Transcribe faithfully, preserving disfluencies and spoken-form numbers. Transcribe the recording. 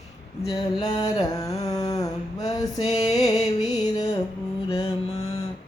જલારામ વસે વીરપુરમાં.